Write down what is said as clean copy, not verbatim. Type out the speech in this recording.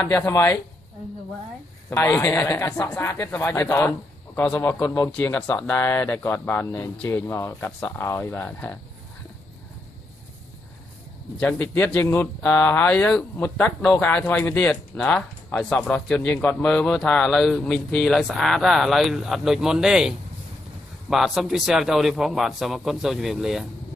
ផ្ទះថ្មី សប្បាយ សប្បាយឥឡូវកាត់សក់ស្អាតទៀត សប្បាយចិត្ត។ ក៏សូមអរគុណបងជាងកាត់សក់ដែរ ដែលគាត់បានអញ្ជើញមកកាត់សក់ឲ្យបាទ។ អញ្ចឹងតិចទៀតយើងងូតហើយទៅមុជទឹកដូរខោអាវថ្មីមួយទៀតណា ហើយសប្បុរសជនយើងគាត់មើលមើលថាឥឡូវមីងធីឥឡូវស្អាតឥឡូវអត់ដូចមុនទេបាទ។ សូមជួយ share វីដេអូនេះផងបាទ។ សូមអរគុណ សូមជម្រាបលា។